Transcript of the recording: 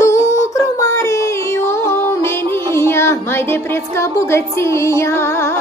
Lucru mare omenia, mai de preț ca bogăția.